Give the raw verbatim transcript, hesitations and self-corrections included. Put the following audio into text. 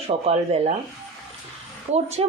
সকালবেলা। পড়ছে।